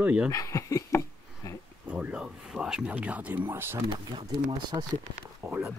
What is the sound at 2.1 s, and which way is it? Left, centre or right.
Speech, centre.